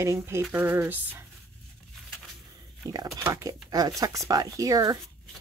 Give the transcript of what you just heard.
Writing papers. You got a pocket, tuck spot here.